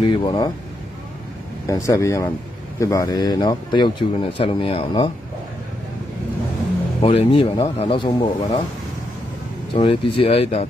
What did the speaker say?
လေးပေါ့နော်ပြန်ဆက်ပေးရမှာဖြစ်ပါတယ်နော်။တရုတ်ကျူးနဲ့ဆက်လို့မရအောင်နော်။မော်ဒယ်မြင့်ပါနော်။ဒါနောက်ဆုံးပေါ့ပါနော်။ကျွန်တော်တို့ PCI ဒါ။